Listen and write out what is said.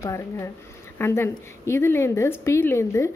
பாருங்கள். And then இதுலேருந்து ஸ்பீட்லேருந்து.